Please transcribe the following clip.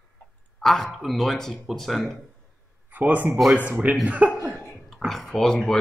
98%. Forsen Boys win. Ach, Forsen Boys.